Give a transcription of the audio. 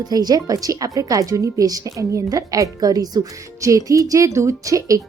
થઈ જાય પછી આપણે કાજુની પેસ્ટને એની અંદર એડ કરીશું, જેથી જે દૂધ છે.